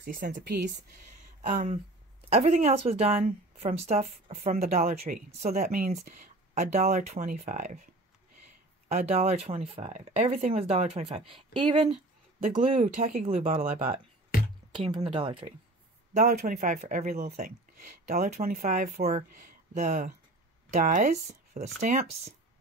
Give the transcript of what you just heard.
Cents a piece. Everything else was done from stuff from the Dollar Tree. So that means $1.25. $1.25. Everything was $1.25. Even the glue, tacky glue bottle I bought came from the Dollar Tree. $1.25 for every little thing. $1.25 for the dies, for the stamps.